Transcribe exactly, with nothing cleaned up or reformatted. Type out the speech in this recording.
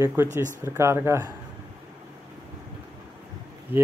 ये कुछ इस प्रकार का। ये।